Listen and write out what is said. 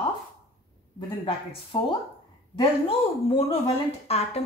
Within brackets 4. There is no monovalent atom